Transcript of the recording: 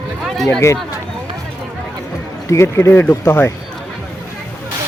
ইয়ে gate, ticket কেটে ঢুকতে হয়।